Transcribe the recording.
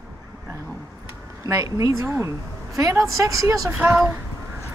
Nou, nee, niet doen. Vind je dat sexy als een vrouw?